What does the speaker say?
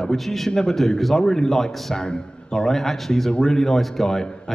Which you should never do, because I really like Sam, all right? Actually, he's a really nice guy.